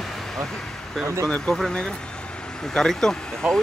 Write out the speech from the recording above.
Pero con el cofre negro. El carrito.